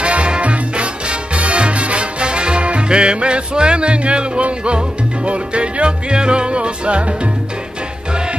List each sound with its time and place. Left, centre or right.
0.0 s music: right